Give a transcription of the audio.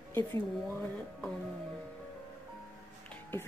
If you want,